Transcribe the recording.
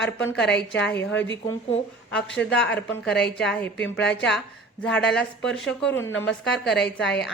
अर्पण करायचे आहे. हळदी कुंकू अक्षदा अर्पण करायचे आहे. पिंपळाच्या झाडाला स्पर्श करून नमस्कार करायचा आहे.